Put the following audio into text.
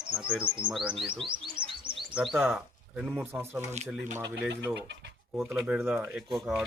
నా పేరు కుమ్మర్ రంజిత్. గత 2-3 సంవత్సరాల నుంచి వెళ్ళి మా విలేజ్లో కోతల బెడద ఎక్కువ కావడం.